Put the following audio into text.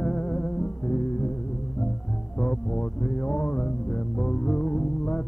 Support the orange and maroon. Let